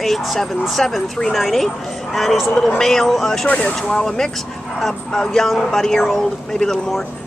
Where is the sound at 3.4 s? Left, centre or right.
Left.